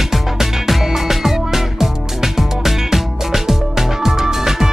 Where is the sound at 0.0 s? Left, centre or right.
Centre.